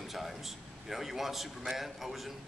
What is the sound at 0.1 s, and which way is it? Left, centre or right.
A man's voice, centre.